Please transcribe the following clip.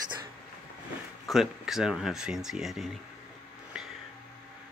Clip, because I don't have fancy editing.